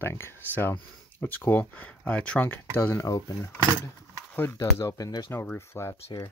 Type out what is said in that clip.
Think. So it's cool. Trunk doesn't open. Hood does open. There's no roof flaps here.